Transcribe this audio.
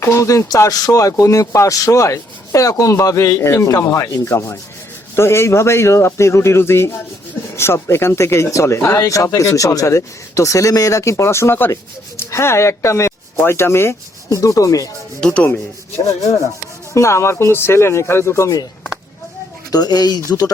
কোনোদিন 400 হয়, কোনোদিন 500 হয়, এরকম ভাবে ইনকাম হয়। ইনকাম হয়। তো এইভাবেই আপনি রুটি রুজি সব এখান থেকেই চলে না? হ্যাঁ, এখান থেকে চলে। সবকিছু সংসারে। তো ছেলে মেয়েরা কি পড়াশোনা করে? হ্যাঁ, একটা মেয়ে। কয়টা মেয়ে? দুটো মেয়ে। দুটো মেয়ে। না, আমার কোনো ছেলে নেই, খালি দুটো মেয়ে। তো এই জুতোটা।